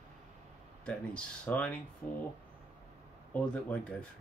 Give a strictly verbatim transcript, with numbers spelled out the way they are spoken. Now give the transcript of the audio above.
That needs signing for, or that won't go through.